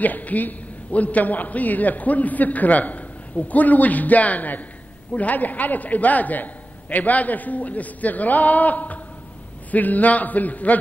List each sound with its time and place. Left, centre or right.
0.0 s a man's voice: left